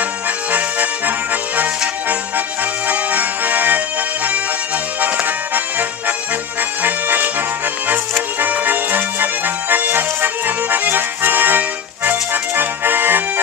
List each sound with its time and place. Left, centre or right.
0.5 s accordion: right
2.9 s accordion: right
5.0 s music: right
6.8 s accordion: right
8.4 s music: right